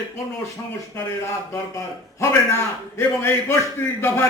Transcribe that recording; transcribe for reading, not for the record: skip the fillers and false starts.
কোনো সংস্কারের আর দরকার হবে না এবং এই 32 দফার।